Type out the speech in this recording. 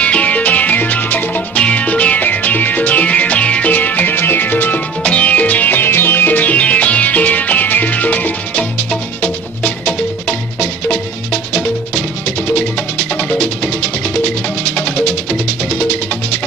(no speech)